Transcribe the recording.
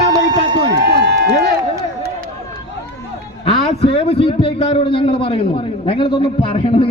ആ സേവ് CPIക്കാരോട് ഞങ്ങൾ പറയുന്നു, ഞങ്ങളിതൊന്നും പറയണത്.